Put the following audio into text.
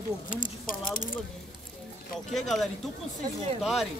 Orgulho de falar Lula livre. Tá ok, galera? Então quando vocês voltarem,